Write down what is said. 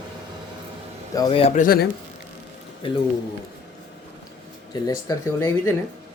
તો હવે આપણે છે ને પેલું જે લેસ્ટરથી ઓલી આવી હતી ને.